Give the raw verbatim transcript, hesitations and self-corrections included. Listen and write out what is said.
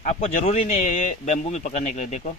आपको जरूरी नहीं है ये बैम्बू में पकड़ने के लिए। देखो।